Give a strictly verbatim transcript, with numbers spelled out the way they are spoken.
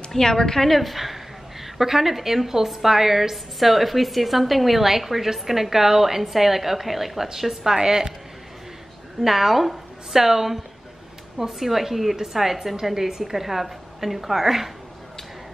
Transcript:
Yeah, we're kind of we're kind of impulse buyers. So if we see something we like, we're just gonna go and say like, okay, like let's just buy it now. So we'll see what he decides. In ten days he could have a new car.